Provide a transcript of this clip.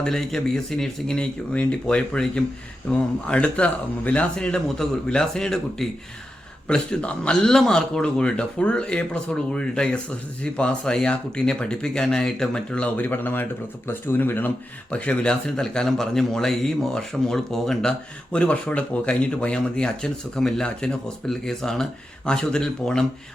അതിലേക്ക് BSc നേഴ്സിങ്ങിനേക്ക് വേണ്ടി പോയപ്പോഴേക്കും അടുത്ത വിലാസിനിയുടെ കുട്ടി +2 നല്ല മാർക്കോട് കൂടിയിട്ട് ഫുൾ A+ഓട് കൂടിയിട്ട് SSLC പാസ്സായി. ആ കുട്ടീനെ പഠിപ്പിക്കാനായിട്ട് മറ്റുള്ള ഉപരിപഠനമായിട്ട് +2-ന് വിടണം. പക്ഷേ വിലാസിനി തൽക്കാലം പറഞ്ഞ്, മോളെ ഈ വർഷം മോൾ പോകണ്ട, ഒരു വർഷം കൂടെ കഴിഞ്ഞിട്ട് പോയാൽ മതി. അച്ഛൻ സുഖമില്ല, അച്ഛന് ഹോസ്പിറ്റൽ കേസാണ്, ആശുപത്രിയിൽ പോകണം.